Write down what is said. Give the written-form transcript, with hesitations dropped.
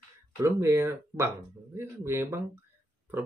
Belum biaya bank, ya, biaya bank.